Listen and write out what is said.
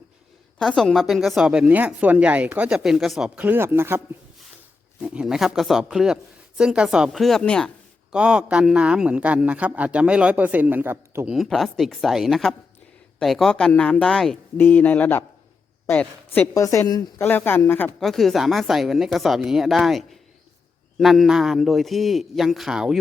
ถ้าส่งมาเป็นกระสอบแบบนี้ส่วนใหญ่ก็จะเป็นกระสอบเคลือบนะครับ เห็นไหมครับกระสอบเคลือบ ซึ่งกระสอบเคลือบเนี่ยก็กันน้ำเหมือนกันนะครับ อาจจะไม่100%เหมือนกับถุงพลาสติกใสนะครับ แต่ก็กันน้ำได้ดีในระดับ 80%ก็แล้วกันนะครับ ก็คือสามารถใส่ไว้ในกระสอบอย่างนี้ได้ นานๆ โดยที่ยังขาวอยู่